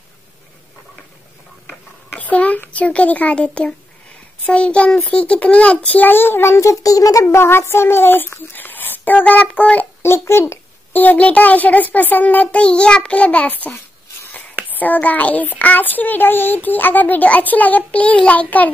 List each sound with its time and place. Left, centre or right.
2.1 s a sound: centre
2.7 s a child's voice: centre; by 7.3 s left
7.3 s speech: left
10.0 s a child's voice: left
10.9 s a child's voice: left